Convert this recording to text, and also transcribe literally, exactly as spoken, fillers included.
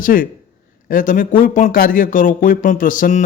છે. એટલે તમે કોઈ પણ કાર્ય કરો, કોઈ પણ પ્રસન્ન.